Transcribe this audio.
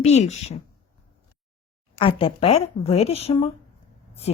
Більше. А тепер вирішимо.